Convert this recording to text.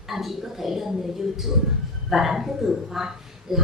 Anh chị có thể lên YouTube và đánh cái từ khóa là.